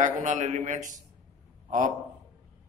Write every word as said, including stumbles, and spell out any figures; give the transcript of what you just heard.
Diagonal elements of.